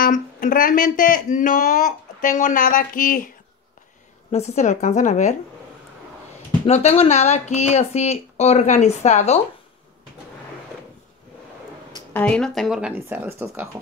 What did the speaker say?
Realmente no tengo nada aquí. No sé si lo alcanzan a ver. No tengo nada aquí así organizado. Ahí no tengo organizado estos cajones.